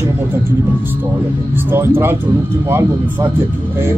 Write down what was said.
Molto anche i libri di storia, quindi tra l'altro l'ultimo album infatti è